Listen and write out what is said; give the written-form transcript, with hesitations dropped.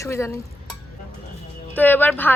অসুবিধা নেই। তো এবার ভাত।